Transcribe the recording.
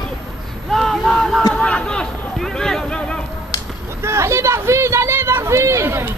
Allez Marvin, allez Marvin.